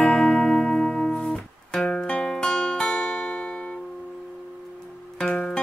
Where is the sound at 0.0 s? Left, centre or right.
Centre.